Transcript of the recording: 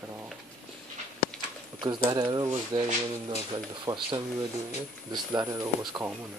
At all. Because that error was there even in the first time we were doing it, that error was common.